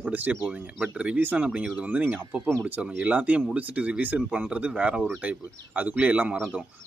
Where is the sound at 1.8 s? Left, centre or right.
Right.